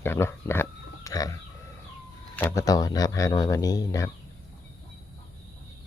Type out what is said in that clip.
นะครับเนาะนะครับ ตามกันต่อนะครับฮานอยวันนี้นะครับ